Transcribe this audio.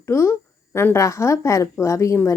நன்றாக பருப்பு அவியும்.